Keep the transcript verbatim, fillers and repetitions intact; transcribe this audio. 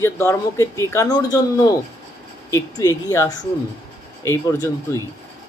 ধর্মকে টেকানোর জন্য একটু এগিয়ে আসুন। এই পর্যন্তই।